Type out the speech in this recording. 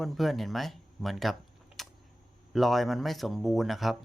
เพื่อนๆเห็นไหมเหมือนกับ รอยมันไม่สมบูรณ์นะครับ